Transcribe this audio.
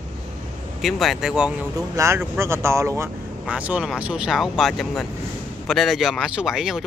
Kiếm vàng Taiwan nha cô chú, lá rất, rất là to luôn á. Mã số là mã số 6, 300.000. Và đây là giờ mã số 7 nha cô chú.